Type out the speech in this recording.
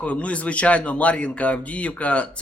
Ну і, звичайно, Мар'їнка, Авдіївка.